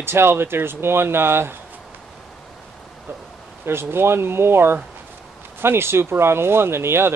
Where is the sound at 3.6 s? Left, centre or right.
Right.